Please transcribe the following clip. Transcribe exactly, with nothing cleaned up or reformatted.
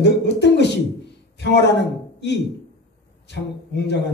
어떤 것이 평화라는 이 참 웅장한.